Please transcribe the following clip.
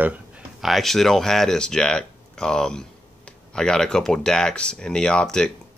I actually don't have this jack. I got a couple DACs in the optic.